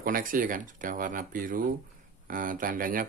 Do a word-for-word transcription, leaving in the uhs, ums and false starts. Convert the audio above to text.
Koneksi ya kan, sudah warna biru, eh, tandanya.